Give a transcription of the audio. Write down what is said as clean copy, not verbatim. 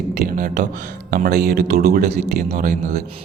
സിറ്റിയാണ് കേട്ടോ നമ്മുടെ ഈ ഒരു തൊടുപുഴ സിറ്റി എന്ന് പറയുന്നത്.